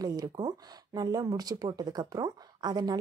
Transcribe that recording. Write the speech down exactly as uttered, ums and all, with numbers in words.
இருக்கும். நல்லா முடிச்சு போட்டதுக்கப்புறம் அதை நல்லா.